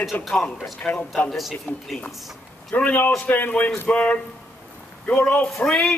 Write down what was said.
Congress. Colonel Dundas, if you please. During our stay in Williamsburg, you are all free.